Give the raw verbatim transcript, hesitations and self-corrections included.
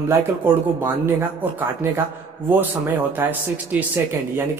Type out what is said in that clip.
Umbilical cord को बांधने का और काटने का वो समय होता है सिक्सटी सेकेंड, यानी।